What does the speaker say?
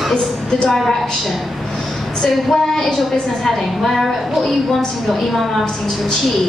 Is the direction. So where is your business heading? What are you wanting your email marketing to achieve?